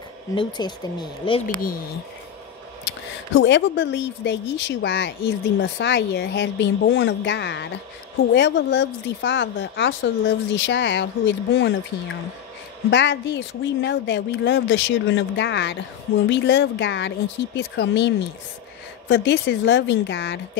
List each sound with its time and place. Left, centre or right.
0.3 s speech: centre
3.3 s a woman's voice: left
12.9 s a woman's voice: left